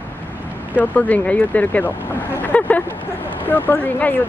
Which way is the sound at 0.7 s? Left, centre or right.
Left.